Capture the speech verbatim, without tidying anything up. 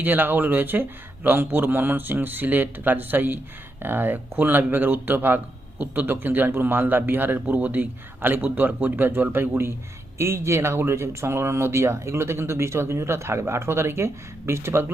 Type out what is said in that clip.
যে এলাকাগুলো রয়েছে, রংপুর, ময়মনসিংহ, সিলেট, রাজশাহী, খুলনা বিভাগের উত্তর ভাগ, উত্তর দক্ষিণ দিনাজপুর, মালদা, বিহারের পূর্ব দিক, আলিপুরদুয়ার, কোচবিহার, জলপাইগুড়ি, এই যে এলাকাগুলো রয়েছে সংলগ্ন নদিয়া, এগুলোতে কিন্তু বৃষ্টিপাত কিছুটা থাকবে। আঠেরো তারিখে বৃষ্টিপাতগুলো।